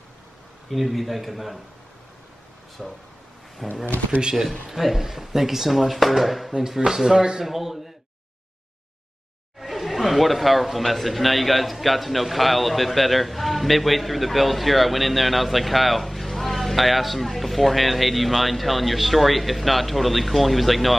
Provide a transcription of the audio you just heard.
You need to be thanking them. So. All right, appreciate it. Hey. Thank you so much thanks for your service. Sorry I couldn't hold it in. What a powerful message. Now you guys got to know Kyle a bit better. Midway through the build here, I went in there and I was like, Kyle, I asked him beforehand, hey, do you mind telling your story? If not, totally cool. He was like, no,